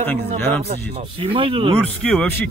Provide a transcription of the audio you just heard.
Кезде жарамсыз жер. Сыймайды. Өріске вообще.